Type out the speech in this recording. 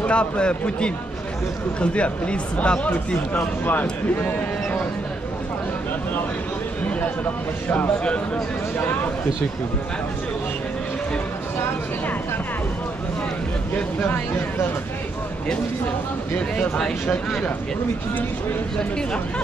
Stop Putin. Kız diyor, please stop Putin. Teşekkür ederim. Shakira.